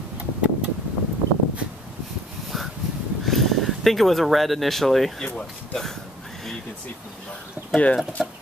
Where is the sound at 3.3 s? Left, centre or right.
Centre.